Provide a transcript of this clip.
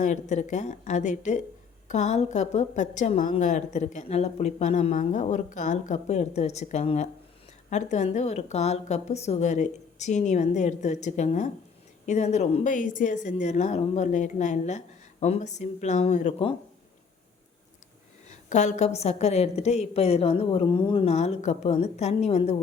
எடுத்திருக்கேன். அதை இட்டு 1/4 கப்பு பச்சை மாங்காய் எடுத்திருக்கேன். நல்லா புளிப்பான மாங்காய் ஒரு 1/4 கப்பு எடுத்து வச்சுக்கோங்க. அடுத்து வந்து ஒரு 1/4 கப்பு சுகரு சீனி வந்து எடுத்து வச்சுக்கோங்க. இது வந்து ரொம்ப ஈஸியாக செஞ்சிடலாம், ரொம்ப லேட்லாம் இல்லை, ரொம்ப சிம்பிளாகவும் இருக்கும். 1/4 கப் சர்க்கரை எடுத்துகிட்டு இப்போ இதில் வந்து ஒரு 3-4 கப்பு வந்து தண்ணி வந்து.